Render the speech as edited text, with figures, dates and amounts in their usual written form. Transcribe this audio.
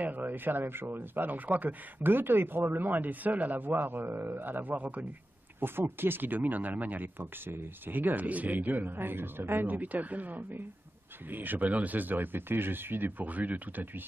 Et faire la même chose, n'est-ce pas? Donc je crois que Goethe est probablement un des seuls à l'avoir reconnu. Au fond, qui est-ce qui domine en Allemagne à l'époque? C'est Hegel. C'est Hegel, hein, indubitablement, oui. Et Schopenhauer ne cesse de répéter « Je suis dépourvu de toute intuition ».